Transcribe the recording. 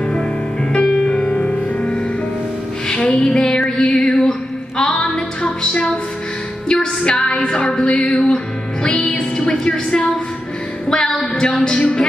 Hey there, you on the top shelf, your skies are blue, pleased with yourself. Well, don't you get